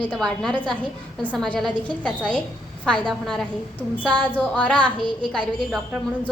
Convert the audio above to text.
तर वाढणारच आहे, पण समाजाला देखील त्याचा एक फायदा होणार आहे. तुमचा जो ऑरा आहे एक आयुर्वेदिक डॉक्टर म्हणून जो.